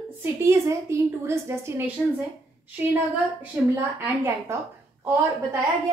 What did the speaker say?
Cities हैं, तीन tourist destinations हैं, श्रीनगर, शिमला एंड गैंगटॉक। और बताया गया।